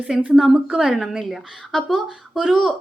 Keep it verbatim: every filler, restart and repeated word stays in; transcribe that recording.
Sense നമുക്ക് വരണം എന്നില്ല. അപ്പോൾ ഒരു.